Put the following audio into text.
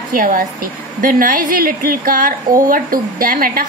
की आवाज थी। The noisy little car overtook them at a